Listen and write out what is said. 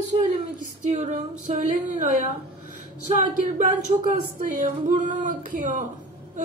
Söylemek istiyorum. Söyle Niloya. Şakir, ben çok hastayım. Burnum akıyor.